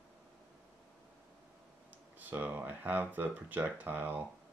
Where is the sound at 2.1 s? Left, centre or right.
Right.